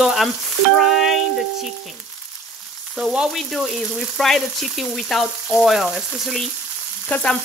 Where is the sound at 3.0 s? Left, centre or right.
Centre.